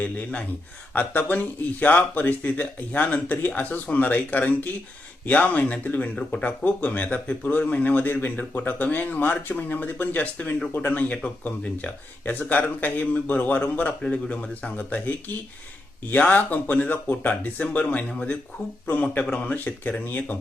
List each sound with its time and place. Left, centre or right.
0.0 s speech: left
16.1 s speech: left